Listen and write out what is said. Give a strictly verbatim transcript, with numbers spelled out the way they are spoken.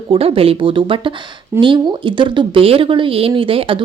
ಕೂಡ ಬೆಳಿಬೋದು. ಬಟ್ ನೀವು ಇದರದ್ದು ಬೇರುಗಳು ಏನಿದೆ ಅದು.